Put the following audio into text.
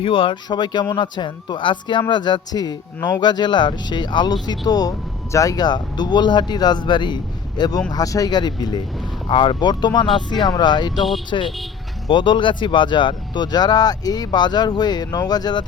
Viewer, সবাই কেমন আছেন? তো আজকে আমরা যাচ্ছি নওগাঁ জেলার সেই আলোচিত জায়গা দুবলহাটি রাজবাড়ি এবং হাসাইগাড়ি বিলে। আর বর্তমান আছি আমরা, এটা হচ্ছে বদলগাছি বাজার। তো যারা এই বাজার হয়ে নওগাঁ জেলা